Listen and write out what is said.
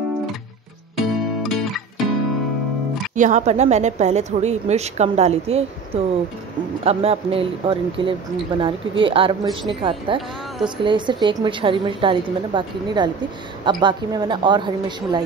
यहाँ पर ना मैंने पहले थोड़ी मिर्च कम डाली थी, तो अब मैं अपने और इनके लिए बना रही हूँ, क्योंकि आरव मिर्च नहीं खाता है, तो उसके लिए सिर्फ एक मिर्च हरी मिर्च डाली थी मैंने, बाकी नहीं डाली थी। अब बाकी में मैंने और हरी मिर्च मिलाई।